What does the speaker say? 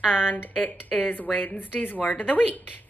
And it is Wednesday's word of the week.